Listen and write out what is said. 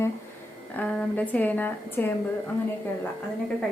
നമ്മുടെ ചേന, ചേമ്പ് അങ്ങനെയൊക്കെയുള്ള അതിനൊക്കെ.